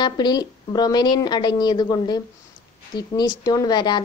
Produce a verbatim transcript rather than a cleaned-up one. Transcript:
പൈനാപ്പിളിൽ bromelain അടങ്ങിയതുകൊണ്ട് kidney stone വരാതെ.